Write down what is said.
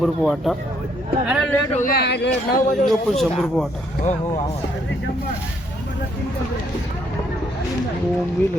रुपये वाटा. यो पण 100 रुपये वाटा. बोंबील.